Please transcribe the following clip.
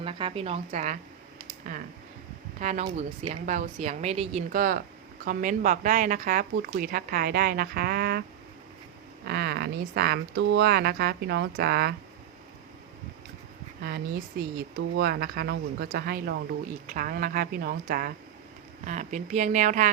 นะคะ พี่น้องจ๋า ถ้าน้องหวึงเสียงเบาเสียงไม่ได้ยินก็คอมเมนต์บอกได้นะคะ พูดคุยทักทายได้นะคะ อันนี้3ตัวนะคะ พี่น้องจ๋า อันนี้4ตัวนะคะ น้องหวึงก็จะให้ลองดูอีกครั้งนะคะ พี่น้องจ๋า เป็นเพียงแนวทาง